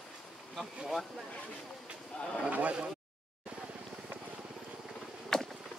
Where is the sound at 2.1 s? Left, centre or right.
Left.